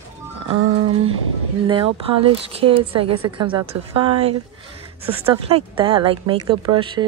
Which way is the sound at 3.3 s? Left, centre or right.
Centre.